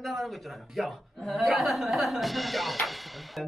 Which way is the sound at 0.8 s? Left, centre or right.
Centre.